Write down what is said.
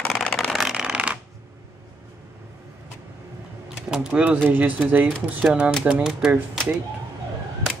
Tranquilo, os registros aí funcionando também, perfeito.